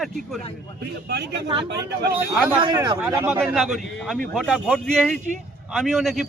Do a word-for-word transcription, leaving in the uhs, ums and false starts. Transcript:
কি করবে? আমার আরামবাগের নাগরিক, আমি ভোটার, ভোট দিয়ে এসেছি, আমিও নাকি।